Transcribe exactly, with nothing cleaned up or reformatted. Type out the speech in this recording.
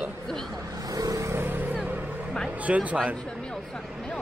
宣传完全没有算，没有。